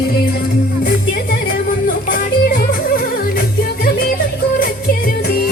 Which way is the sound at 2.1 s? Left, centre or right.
Left.